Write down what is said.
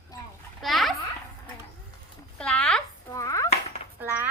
Class, class, class.